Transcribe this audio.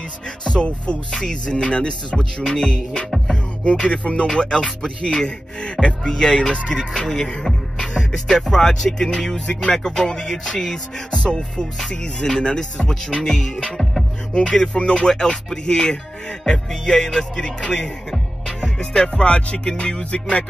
Soul food season, and now this is what you need. Won't get it from nowhere else but here. FBA, let's get it clear. It's that fried chicken music, macaroni and cheese, soul food season, and now this is what you need. Won't get it from nowhere else but here. FBA, let's get it clear. It's that fried chicken music, macaroni.